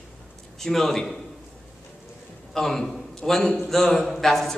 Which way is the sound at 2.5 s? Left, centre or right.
Centre.